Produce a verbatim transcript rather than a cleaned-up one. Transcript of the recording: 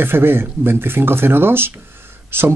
F B veinticinco cero dos son.